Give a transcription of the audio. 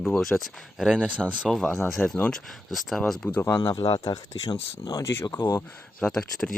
Było rzec renesansowa na zewnątrz, została zbudowana w latach 1000, no gdzieś około w latach 40.